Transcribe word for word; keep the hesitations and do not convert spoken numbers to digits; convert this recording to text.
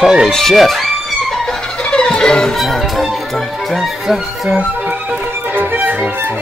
Holy shit.